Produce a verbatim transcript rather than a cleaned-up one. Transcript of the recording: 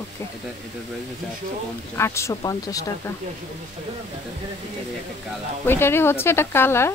ওকে। এটা এটার প্রাইস হচ্ছে আটশো পঞ্চাশ। আটশো পঞ্চাশ টাকা। এটা এটারই একটা কালার। ওইটারই হচ্ছে এটা কালার।